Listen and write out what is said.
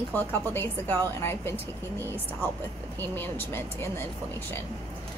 Ankle a couple days ago, and I've been taking these to help with the pain management and the inflammation.